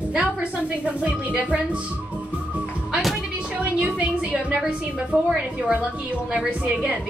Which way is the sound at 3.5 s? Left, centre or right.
Centre.